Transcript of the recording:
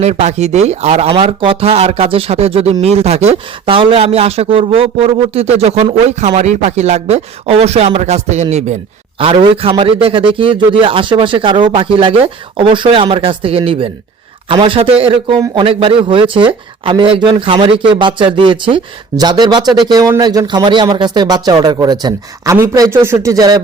পাখি দেই। আর আমার কথা আর কাজের সাথে যদি মিল থাকে তাহলে আমি আশা করব পরবর্তীতে যখন ওই খামারির পাখি লাগবে অবশ্যই আমার কাছ থেকে নেবেন। আর ওই খামারির দেখা দেখি যদি আশেপাশে কারো পাখি লাগে অবশ্যই আমার কাছ থেকে নেবেন। আমার সাথে এরকম অনেকবারই হয়েছে, আমি একজন খামারিকে বাচ্চা দিয়েছি, যাদের বাচ্চা দেখে অন্য একজন খামারি আমার কাছ থেকে বাচ্চা অর্ডার করেছেন। আমি প্রায় 64 জেলায়।